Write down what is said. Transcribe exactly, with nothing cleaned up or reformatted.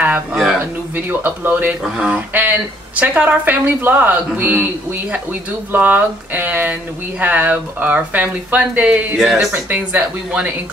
Yeah. Have uh, a new video uploaded. Uh-huh. And check out our family vlog. Mm-hmm. We we ha- we do vlog, and we have our family fun days Yes. and different things that we want to include.